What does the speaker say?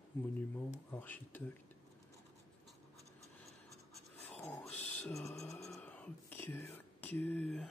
Monument, architecte. France, ok.